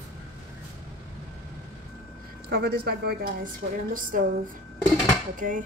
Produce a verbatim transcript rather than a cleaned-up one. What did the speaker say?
Cover this bad boy, guys. Put it on the stove. Okay.